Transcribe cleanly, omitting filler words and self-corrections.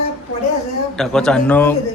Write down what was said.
ટકો ચાંદનો.